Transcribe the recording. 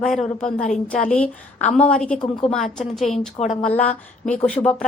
భైరవ రూపం ధరించాలి. అమ్మవారికి కుంకుమ అర్చన చేయించుకోవడం వల్ల మీకు శుభ.